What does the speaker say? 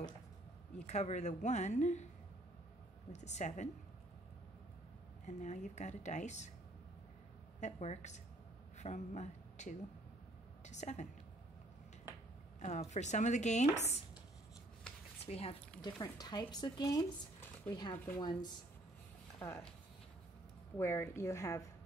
You cover the 1 with a 7, and now you've got a dice that works from 2 to 7. For some of the games, we have different types of games. We have the ones where you have